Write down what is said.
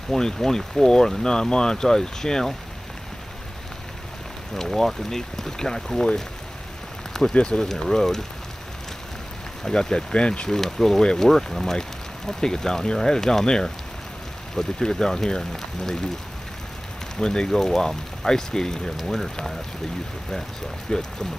2024 on the non-monetized channel. I'm gonna walk and it's kind of cool. They put this so it isn't a road. I got that bench they were gonna throw it away at work, and I'm like, I'll take it down here. I had it down there, but they took it down here, and then they do, when they go ice skating here in the wintertime, that's what they use for bench, so it's good. Someone